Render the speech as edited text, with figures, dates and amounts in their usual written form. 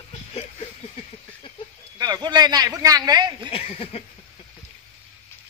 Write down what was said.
Người ta phải vút lên lại vút ngang đấy.